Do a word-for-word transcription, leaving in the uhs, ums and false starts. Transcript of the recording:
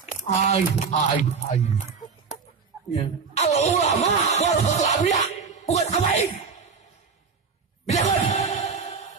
Ai ai ai. Ya. Al ulama warasatul anbiya, bukan habaib. Bedakan.